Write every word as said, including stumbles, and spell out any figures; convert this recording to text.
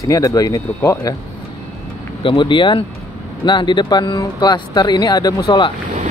Sini ada dua unit ruko ya. Kemudian, nah di depan klaster ini ada musola.